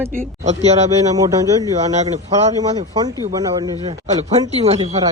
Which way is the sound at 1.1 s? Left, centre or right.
Centre.